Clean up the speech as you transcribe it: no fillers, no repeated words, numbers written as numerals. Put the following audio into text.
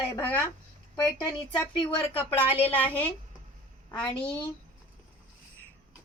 आहे बघा, पैठणीचा प्युअर कपडा आलेला आहे आणि.